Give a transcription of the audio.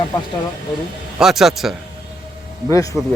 5টা গরু। আচ্ছা আচ্ছা, বৃহস্পতিবার।